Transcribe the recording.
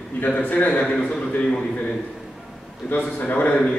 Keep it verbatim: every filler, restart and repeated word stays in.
Y la tercera es la que nosotros tenemos diferente. Entonces, a la hora de migrar,